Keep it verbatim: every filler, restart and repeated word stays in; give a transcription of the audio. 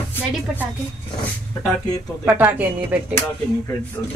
Daddy पटाखे। पटाखे तो पटाखे नहीं बेटे, पटाखे नहीं फिर।